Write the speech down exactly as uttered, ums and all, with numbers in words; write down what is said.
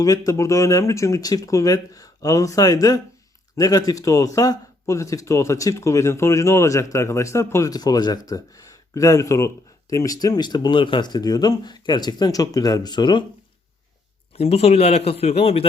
Kuvvet de burada önemli çünkü çift kuvvet alınsaydı negatif de olsa pozitif de olsa çift kuvvetin sonucu ne olacaktı arkadaşlar? Pozitif olacaktı. Güzel bir soru demiştim. İşte bunları kastediyordum. Gerçekten çok güzel bir soru. Şimdi bu soruyla alakası yok ama bir daha.